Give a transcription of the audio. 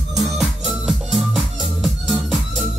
(no speech)